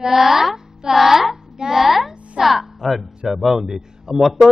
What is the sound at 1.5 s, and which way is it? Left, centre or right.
Speech, centre.